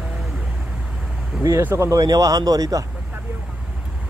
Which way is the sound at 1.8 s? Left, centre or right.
Right.